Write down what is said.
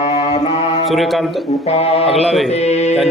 Suryakant Aglave.